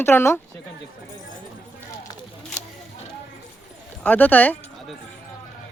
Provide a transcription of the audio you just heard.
मित्रांनो, आदत आहे.